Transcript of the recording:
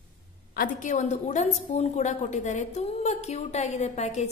ಅದಕ್ಕೆ ಒಂದು wooden spoon ಕೂಡ ಕೊಟ್ಟಿದ್ದಾರೆ. ತುಂಬಾ ಕ್ಯೂಟ್ ಆಗಿದೆ ಪ್ಯಾಕೇಜ್.